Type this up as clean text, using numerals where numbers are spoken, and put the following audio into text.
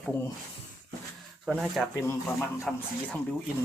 ปรุง ก็น่าจะเป็นประมาณทำสีทำ built-in.